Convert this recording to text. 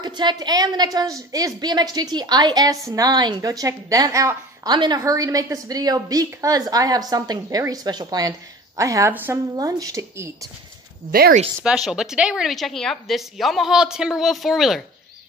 Architect, and the next one is BMX GT IS9. Go check that out. I'm in a hurry to make this video because I have something very special planned. I have some lunch to eat. Very special. But today we're going to be checking out this Yamaha Timberwolf four-wheeler.